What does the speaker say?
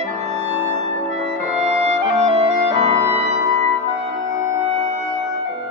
(no speech)